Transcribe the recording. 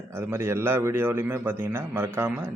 அது மாதிரி எல்லா வீடியோவிலையுமே பார்த்தீங்கன்னா மறக்காமல்.